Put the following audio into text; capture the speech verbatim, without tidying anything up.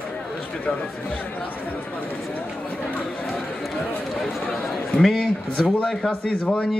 My z Vůle Chasy zvolení.